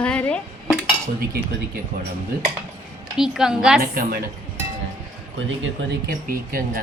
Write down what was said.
கொதிக்க கொதிக்க குழம்பு. பீக்கங்காய். மணக்க மணக்க கொதிக்க கொதிக்க பீக்கங்காய்.